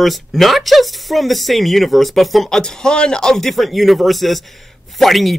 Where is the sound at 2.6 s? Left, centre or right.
Centre.